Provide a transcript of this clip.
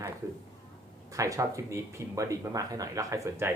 ายขึ้น ใครชอบคลิปนี้พิมพ์ว่าดีมากๆให้หน่อย แล้วใครสนใจ